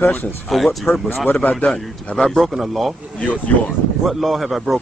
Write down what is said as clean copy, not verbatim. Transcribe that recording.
Questions. For what purpose? What have I done? Have I broken a law? You are. What law have I broken?